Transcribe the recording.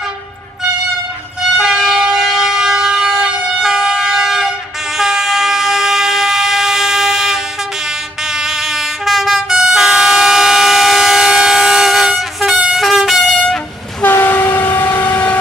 (no speech)